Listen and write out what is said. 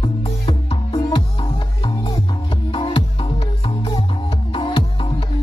Oh, tiada terkira rindu segala-galanya.